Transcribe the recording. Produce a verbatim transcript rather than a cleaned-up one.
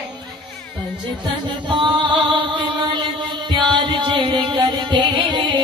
पंजतन पाक नाल प्यार जेड़े करदे।